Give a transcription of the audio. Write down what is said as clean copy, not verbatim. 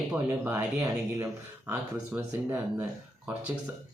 അതേപോലെ ഭാര്യയാണെങ്കിലും ആ ക്രിസ്മസിന്റെ അന്ന് കുറച്ച്.